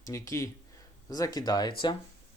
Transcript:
Який закидається.